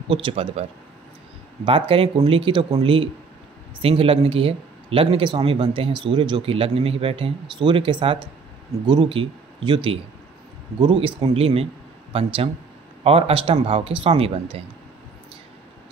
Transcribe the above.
उच्च पद पर। बात करें कुंडली की तो कुंडली सिंह लग्न की है। लग्न के स्वामी बनते हैं सूर्य, जो कि लग्न में ही बैठे हैं। सूर्य के साथ गुरु की युति है। गुरु इस कुंडली में पंचम और अष्टम भाव के स्वामी बनते हैं।